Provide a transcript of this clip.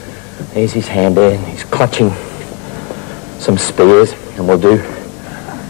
There's his hand there, and he's clutching some spears, and we'll do.